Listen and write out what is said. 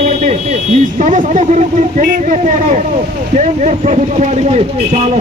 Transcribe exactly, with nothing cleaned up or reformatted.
ఈ సంస్థ గురించి తెలియకపోవడం కేంద్ర ప్రభుత్వానికి చాలా.